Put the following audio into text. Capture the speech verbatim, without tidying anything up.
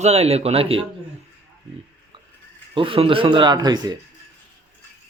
জায়গায় লেখো নাকি? খুব সুন্দর সুন্দর আর্ট হয়েছে।